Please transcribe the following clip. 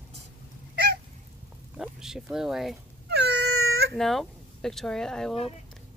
Oh, she flew away. No, Victoria, I will.